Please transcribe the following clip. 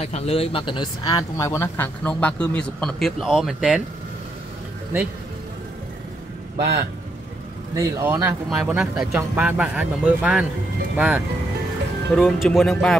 ហើយខាងលើបាទក៏នៅស្អាតពុកម៉ែបងណាខាងក្នុងបាទគឺមានសោភ័ណភាពល្អមែនទែននេះបាទនេះល្អណាស់ពុកម៉ែបងណាតែចង់បានបាទអាចមកមើលបានបាទរួមជាមួយនឹងបាទ។